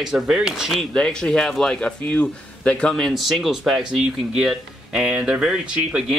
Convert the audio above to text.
They're very cheap. They actually have like a few that come in singles packs that you can get, and they're very cheap. Again,